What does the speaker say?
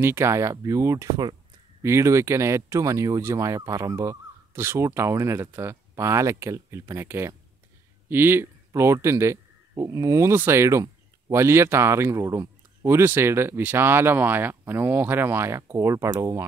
യൂണിക്കായ beautiful വീട് വയ്ക്കാൻ ഏറ്റവും അനുയോജ്യമായ പറമ്പ് തൃശ്ശൂർ ടൗണിനടുത്ത് പാലക്കൽ വിൽപ്പനയ്ക്ക്. ഈ പ്ലോട്ടിന്റെ മൂന്ന് സൈഡും വലിയ ടാറിംഗ് റോഡും ഒരു സൈഡ് വിശാലമായ മനോഹരമായ കോൾപ്പടവുമാണ്.